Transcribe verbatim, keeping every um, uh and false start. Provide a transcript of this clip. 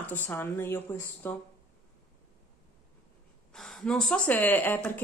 Sun, io questo. Non so se è perché.